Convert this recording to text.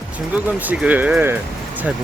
중국 음식을 잘 못.